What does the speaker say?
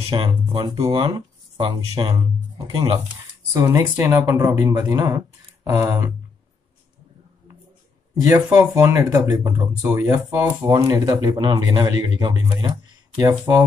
One to one function, ஓகேங்களா? So next என்ன பண்ணுறோம் அப்படின்னு பார்த்தீங்கன்னா, F of one எடுத்து அப்ளை பண்ணுறோம். So F of one எடுத்து அப்ளை பண்ணால் நமக்கு என்ன வேல்யூ கிடைக்கும் அப்படின்னு பார்த்தீங்கன்னா, எஃப் ஆஃப்